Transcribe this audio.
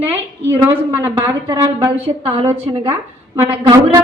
ఈ రోజు మన భావితరాల భవిష్యత్ ఆలోచనగా మన గౌరవ.